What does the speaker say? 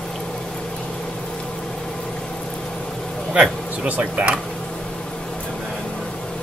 Okay, so just like that. And then